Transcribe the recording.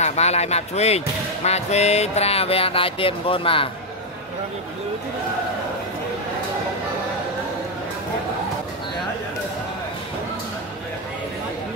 បាទ ឡាយមកឆ្វេង មកឆ្វេង ត្រាវាដាច់ទៀតបងប្អូនបាទ។